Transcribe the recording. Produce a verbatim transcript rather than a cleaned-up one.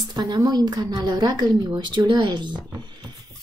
Na moim kanale Orakel Miłości Loeli.